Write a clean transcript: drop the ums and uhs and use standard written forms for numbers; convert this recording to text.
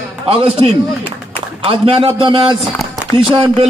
Augustine. আজ man of the match Tisha.